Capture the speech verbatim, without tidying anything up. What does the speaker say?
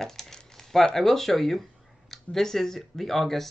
But I will show you. This is the August.